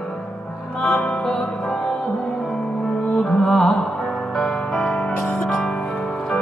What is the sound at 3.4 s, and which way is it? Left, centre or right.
Music, centre.